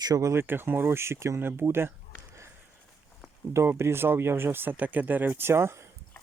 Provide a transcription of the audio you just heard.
Що великих морозчиків не буде. Дообрізав я вже все-таки деревця.